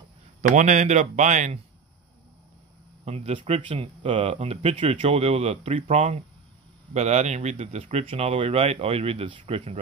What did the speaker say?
The one I ended up buying, on the description, on the picture it showed it was a 3-prong, but I didn't read the description all the way right. Always read the description.